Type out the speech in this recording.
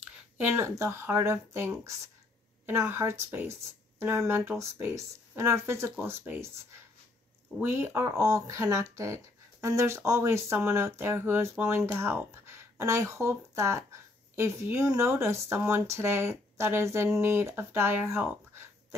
In the heart of things, in our heart space, in our mental space, in our physical space. We are all connected, and there's always someone out there who is willing to help. And I hope that if you notice someone today that is in need of dire help,